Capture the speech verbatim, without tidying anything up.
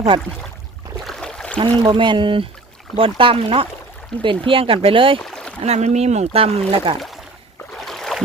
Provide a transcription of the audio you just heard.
ผัด มันบ่แม่นบอนต่ำเนาะมันเป็นเพียงกันไปเลยอันนั้นมันมีหม่องต่ำแล้วก็